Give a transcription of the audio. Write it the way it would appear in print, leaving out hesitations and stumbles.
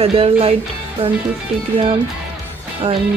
Featherlight 150 gram and